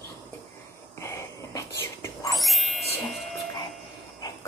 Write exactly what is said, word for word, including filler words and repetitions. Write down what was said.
And make sure to like, share, subscribe, and